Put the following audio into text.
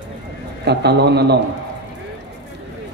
Katalon along.